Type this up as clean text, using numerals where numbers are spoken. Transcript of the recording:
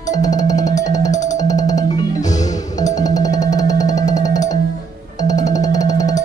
(no speech)